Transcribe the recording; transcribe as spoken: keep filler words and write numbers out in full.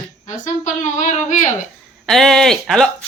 હવે સંપલ નો વારો હે હવે. એ હાલો.